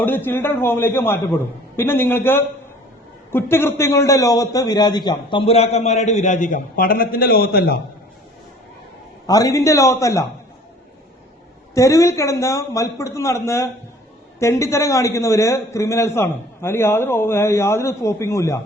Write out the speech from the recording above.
അവിടുന്ന് ചിൽഡ്രൻ ഹോമിലേക്ക് മാറ്റപ്പെടും. പിന്നെ നിങ്ങൾക്ക് കുറ്റകൃത്യങ്ങളുടെ ലോകത്ത് വിരാജിക്കാം, തമ്പുരാക്കന്മാരായിട്ട് വിരാജിക്കാം. പഠനത്തിന്റെ ലോകത്തല്ല, അറിവിന്റെ ലോകത്തല്ല. തെരുവിൽ കിടന്ന് മൽപ്പിടുത്തം നടന്ന് തെണ്ടിത്തരം കാണിക്കുന്നവര് ക്രിമിനൽസ് ആണ്. അതിൽ യാതൊരു സ്റ്റോപ്പിങ്ങും ഇല്ല.